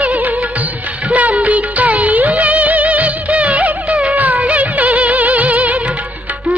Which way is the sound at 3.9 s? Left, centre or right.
Centre.